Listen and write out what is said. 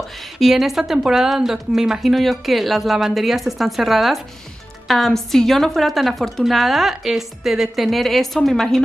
Y en esta temporada donde me imagino yo que las lavanderías están cerradas, si yo no fuera tan afortunada de tener eso, me imagino.